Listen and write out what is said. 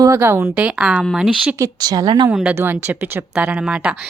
ఎక్కువగా ఉంటే ఆ మనిషికి చలనం ఉండదు అని చెప్పి చెప్తారనమాట.